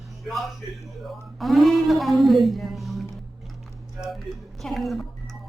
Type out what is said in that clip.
Onu da izleyeceğim. Kendinize.